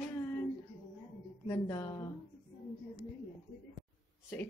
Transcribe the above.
Yan. Ganda. So,